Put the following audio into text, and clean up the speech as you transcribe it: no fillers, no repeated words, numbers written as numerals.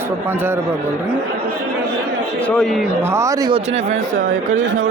5,000 రూపాయలు బోల్. సో ఈ భారీగా వచ్చినాయి ఫ్రెండ్స్, ఎక్కడ చూసినా.